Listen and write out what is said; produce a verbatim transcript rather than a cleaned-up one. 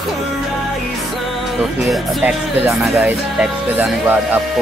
तो फिर टेक्स्ट पे जाना गाइस। टेक्स्ट पे जाने के बाद आपको।